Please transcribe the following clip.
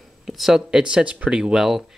It sets pretty well.